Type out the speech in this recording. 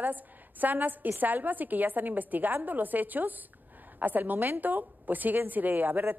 Sanas y salvas y que ya están investigando los hechos. Hasta el momento, pues siguen sin haber